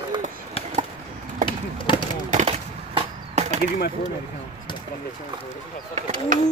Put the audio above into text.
I'll give you my Fortnite account. It's my fucking.